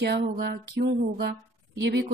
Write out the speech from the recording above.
क्या होगा, क्यों होगा, ये भी।